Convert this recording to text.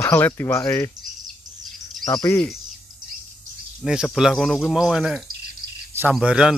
Palet iwake. Tapi ning sebelah kono kuwi mau enek sambaran.